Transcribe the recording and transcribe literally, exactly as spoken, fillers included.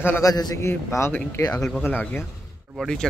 ऐसा लगा जैसे कि बाघ इनके अगल बगल आ गया। Body check.